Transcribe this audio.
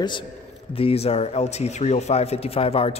These are LT305 55R.